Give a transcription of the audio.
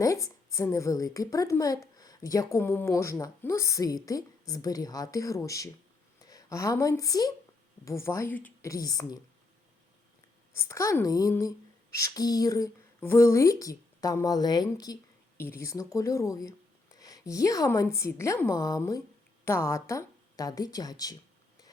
Це невеликий предмет, в якому можна носити, зберігати гроші. Гаманці бувають різні. З тканини, шкіри, великі та маленькі і різнокольорові. Є гаманці для мами, тата та дитячі.